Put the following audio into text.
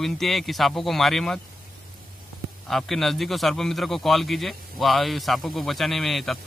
विनती है कि सांपों को मारिए मत। आपके नज़दीक सर्पमित्र को कॉल कीजिए, वह सांपों को बचाने में तत्पर।